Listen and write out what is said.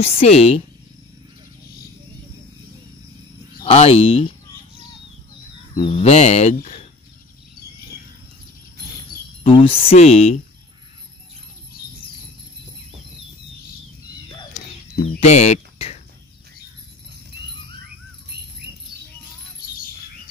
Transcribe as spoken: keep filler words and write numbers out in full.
Say, I beg to say that.